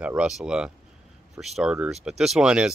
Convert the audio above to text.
That Russula for starters. But this one is